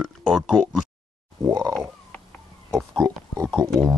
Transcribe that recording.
I got the... Wow. I've got one.